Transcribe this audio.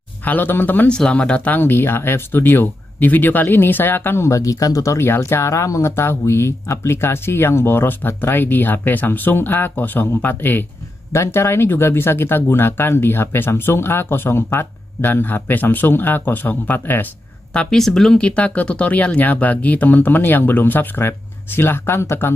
Halo teman-teman, selamat datang di AF Studio. Di video kali ini saya akan membagikan tutorial cara mengetahui aplikasi yang boros baterai di HP Samsung A04e. Dan cara ini juga bisa kita gunakan di HP Samsung A04 dan HP Samsung A04s. Tapi sebelum kita ke tutorialnya, bagi teman-teman yang belum subscribe, silahkan tekan